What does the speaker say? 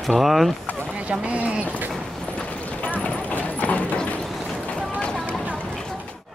早安。小妹。